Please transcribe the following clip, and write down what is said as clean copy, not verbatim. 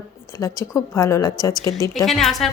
লাগছে, খুব ভালো লাগছে আজকের দিনটা। এখানে আসার।